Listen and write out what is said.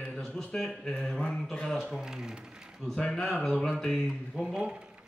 Les guste. Van tocadas con dulzaina, redoblante y bombo.